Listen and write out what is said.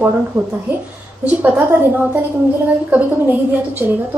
Important होता है। मुझे पता था देना होता है, लेकिन मुझे लगा कि कभी कभी नहीं दिया तो चलेगा। तो।